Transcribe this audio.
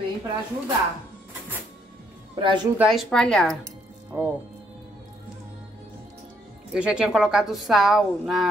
Bem, para ajudar. Para ajudar a espalhar, ó. Eu já tinha colocado sal